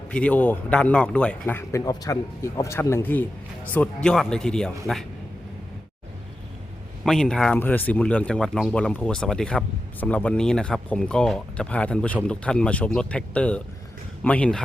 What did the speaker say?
PTO ด้านนอกด้วยนะ เป็นออปชันอีกออปชันหนึ่งที่สุดยอดเลยทีเดียวนะ มหินทาอำเภอศรีบุญเรืองจังหวัดหนองบัวลำพูสวัสดีครับสำหรับวันนี้นะครับ ผมก็จะพาท่านผู้ชมทุกท่านมาชมรถแทรกเตอร์ มหินทา